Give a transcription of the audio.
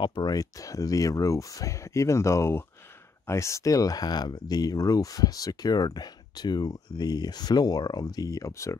Operate the roof, even though I still have the roof secured to the floor of the observatory.